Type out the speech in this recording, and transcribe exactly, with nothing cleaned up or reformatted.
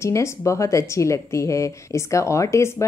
बहुत अच्छी लगती है। इसका और टेस्ट।